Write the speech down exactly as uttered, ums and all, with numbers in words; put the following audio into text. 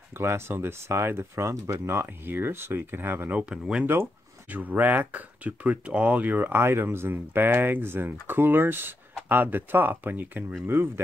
Glass on the side, the front, but not here, so you can have an open window. Rack to put all your items and bags and coolers at the top, and you can remove that.